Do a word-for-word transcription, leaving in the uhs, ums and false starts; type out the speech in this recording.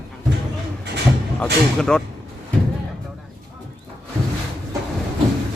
เอาตู้ขึ้นรถ